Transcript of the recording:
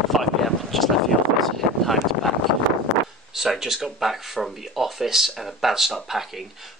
5 PM, just left the office, heading home to pack. So just got back from the office and about to start packing.